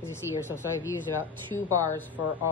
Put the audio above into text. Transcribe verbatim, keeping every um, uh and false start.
As you see here, so, so I've used about two bars for all.